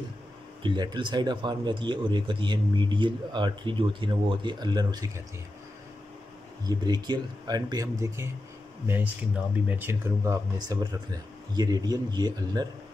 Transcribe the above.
जो lateral side of arm जाती है, और एक आती है मीडियल आर्टरी जो होती है ना, वो होती है अल्नर उसे कहते हैं। ये ब्रेकियल एंड पे हम देखें, मैं इसके नाम भी मेंशन करूँगा, आपने सब्र रखना है। ये रेडियल, ये अल्नर।